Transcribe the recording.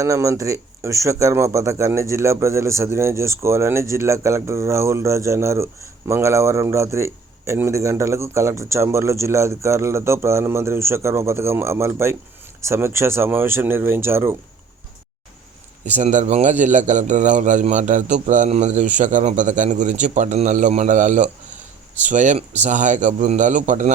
ప్రధానమంత్రి విశ్వకర్మ పథకాన్ని జిల్లా ప్రజలు సద్వినియోగం చేసుకోవాలని జిల్లా కలెక్టర్ రాహుల్ రాజ్ అన్నారు. మంగళవారం రాత్రి 8 గంటలకు కలెక్టర్ ఛాంబర్లో జిల్లా అధికారులతో ప్రధానమంత్రి విశ్వకర్మ పథకం అమలుపై సమీక్షా సమావేశం నిర్వహించారు. ఈ సందర్భంగా జిల్లా కలెక్టర్ రాహుల్ రాజ్ మాట్లాడుతూ, ప్రధానమంత్రి విశ్వకర్మ పథకాన్ని గురించి పట్టణాల్లో, మండలాల్లో స్వయం సహాయక బృందాలు, పట్టణ.